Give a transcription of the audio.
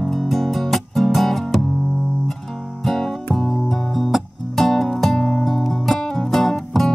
(no speech)